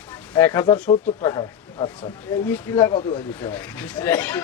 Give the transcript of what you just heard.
1070 টাকা। আচ্ছা। মিষ্টি কত করে দিতে হয়?